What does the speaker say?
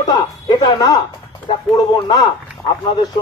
এটা না, এটা করব না। আপনাদের।